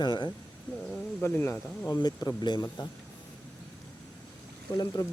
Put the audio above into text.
Nga eh. Balin na ta. May problema ta. Walang problema.